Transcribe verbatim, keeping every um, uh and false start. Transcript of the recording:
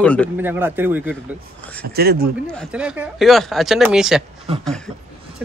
ഉണ്ട്. ഞങ്ങളുടെ അച്ഛനെ കുരുക്കിയിട്ടുണ്ട്. അച്ഛനെന്ത്? പിന്നെ അച്ഛനെയൊക്കെ. അയ്യോ, അച്ഛന്റെ മീശ.